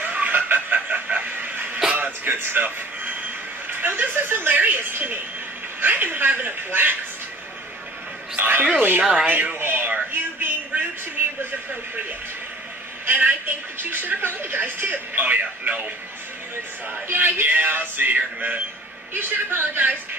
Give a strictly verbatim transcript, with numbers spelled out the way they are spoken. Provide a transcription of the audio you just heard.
Oh, that's good stuff. Oh, this is hilarious to me. I am having a blast. She's clearly not. You are. You being rude to me was appropriate. And I think that you should apologize, too. Oh, yeah. No. See you inside. Yeah, you Yeah, I'll see you here in a minute. You should apologize.